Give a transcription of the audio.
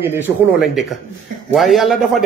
Ngi nii si xuloo lañ dëkka, waaye Yàlla dafa.